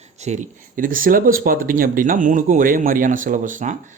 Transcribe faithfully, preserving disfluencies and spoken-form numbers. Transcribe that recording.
சரி, இதுக்கு சிலபஸ் பார்த்துட்டிங்க அப்படின்னா மூணுக்கும் ஒரே மாதிரியான சிலபஸ் தான்.